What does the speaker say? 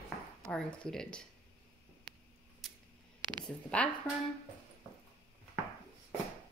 are included. This is the bathroom.